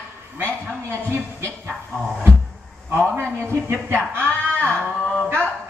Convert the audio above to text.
แม่ฉันมีอาชีพเย็บจักร อ๋อ อ๋อ แม่มีอาชีพเย็บจักร ก็